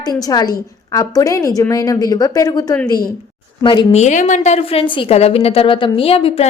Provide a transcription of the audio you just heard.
పాటించాలి. అప్పుడే నిజమైన విలువ పెరుగుతుంది. మరి మీరేమంటారు ఫ్రెండ్స్? ఈ కథ విన్న తర్వాత మీ అభిప్రాయం?